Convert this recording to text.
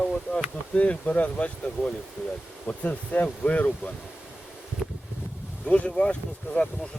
От аж до тих берез, бачите, голі стоять. Оце все вирубано. Дуже важко сказати, тому що